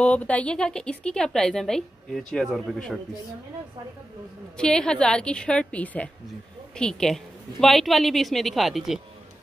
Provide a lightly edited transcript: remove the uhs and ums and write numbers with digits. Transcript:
तो बताइएगा कि इसकी क्या प्राइस है भाई? ये 6000 रुपये की शर्ट पीस। 6000 की शर्ट पीस है। जी। ठीक है, वाइट वाली भी इसमें दिखा दीजिए।